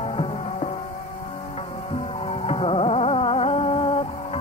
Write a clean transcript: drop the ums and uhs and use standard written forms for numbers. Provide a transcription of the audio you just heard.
(no speech)